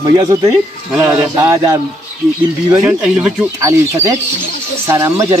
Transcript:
Ammayyaa osoo ta'in aadaan dhimbiibanii Qaliilfachuu. Qaliilfatee sana amma.